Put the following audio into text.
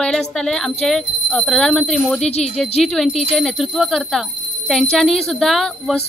पळयलें आसतलें आमचे प्रधानमंत्री मोदीजी जे G20चे नेतृत्व करता तेंच्यांनी सुद्दां.